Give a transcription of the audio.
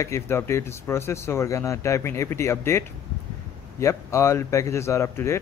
If the update is processed, so we're gonna type in apt update. Yep, all packages are up to date.